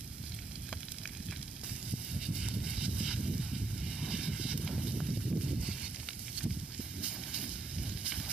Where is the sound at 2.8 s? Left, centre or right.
Right.